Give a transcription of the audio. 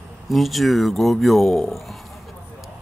25秒。